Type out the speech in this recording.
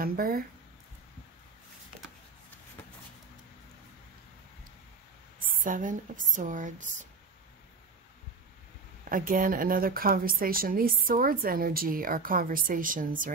Remember? Seven of Swords. Again, another conversation. These swords energy are conversations, right?